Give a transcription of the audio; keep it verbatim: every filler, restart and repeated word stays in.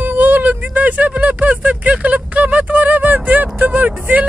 O'g'limni nasha bilan подставка qilib qamatib yuboraman deyapti.